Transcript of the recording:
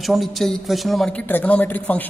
చూడండి, ఇచ్చే ఈక్వేషన్లో మనకి ట్రిగనోమెట్రిక్ ఫంక్షన్.